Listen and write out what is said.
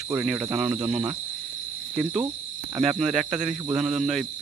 করিনি, ওটা জানানোর জন্য না, কিন্তু আমি আপনাদের একটা জিনিস বোঝানোর জন্য এই